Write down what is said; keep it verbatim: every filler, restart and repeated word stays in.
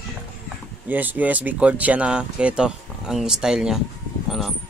U S B cord siya na ganito ang style niya. Ano.